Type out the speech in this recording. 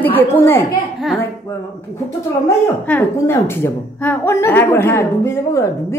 দিকে কোনে, মানে পুকুরটা তো লম্বাই, ওই কোনে উঠে যাবো। হ্যাঁ, অন্যদিকে। হ্যাঁ, ডুবে যাবো, ডুবে।